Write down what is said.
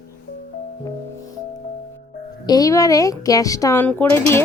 এইবারে গ্যাসটা অন করে দিয়ে।